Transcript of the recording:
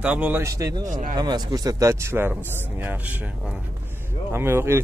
Tablolar ishlaydimi? Hammasi ko'rsatadi datchiklarimiz. Yaxshi, mana. Hamma yo'q.